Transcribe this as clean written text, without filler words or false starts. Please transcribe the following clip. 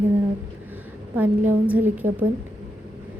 घेणार आहोत. पाणी लावून झाले की आपण.